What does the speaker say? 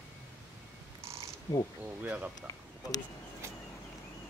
お、上上がった。